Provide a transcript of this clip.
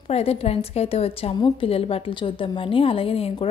ఇప్పుడైతే ట్రెండ్స్కి అయితే వచ్చాము పిల్లల బట్టలు చూద్దామని. అలాగే నేను కూడా.